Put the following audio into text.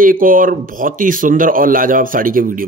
एक और बहुत ही सुंदर और लाजवाब साड़ी के वीडियो।